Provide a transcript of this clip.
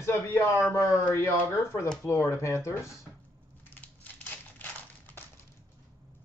Of Jaromir Jagr for the Florida Panthers.